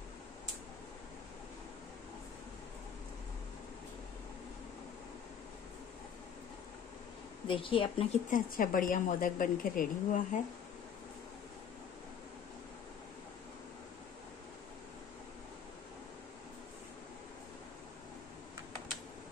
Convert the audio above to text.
देखिए अपना कितना अच्छा बढ़िया मोदक बनकर रेडी हुआ है।